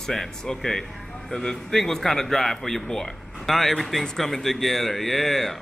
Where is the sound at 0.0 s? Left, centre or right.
Centre.